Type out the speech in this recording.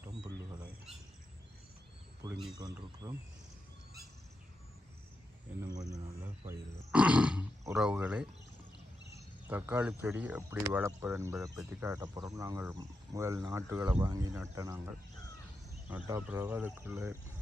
புல்லுகளை பிடுங்கி கொண்டிருக்கிறோம். இன்னும் கொஞ்சம் நல்ல பயிர்கள். உறவுகளை, தக்காளி செடி எப்படி வளர்ப்பது என்பதை பற்றி காட்ட போகிறோம். நாங்கள் முதல் நாட்டுகளை வாங்கி நட்ட, நாங்கள் நட்டா பிறகு அதுக்குள்ளே.